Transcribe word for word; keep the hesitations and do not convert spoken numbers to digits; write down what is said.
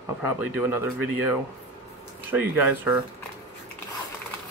I'll probably do another video, show you guys her.